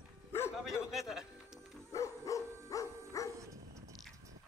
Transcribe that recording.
Ka bɛ yɔkɛta.